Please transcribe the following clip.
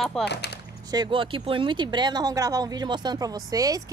Chegou aqui por muito em breve, nós vamos gravar um vídeo mostrando pra vocês.